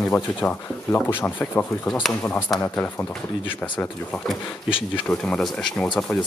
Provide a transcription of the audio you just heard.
Vagy hogyha laposan fekve akarjuk az asztalunkon használni a telefont, akkor így is persze le tudjuk rakni, és így is tölti majd az S8-at vagy az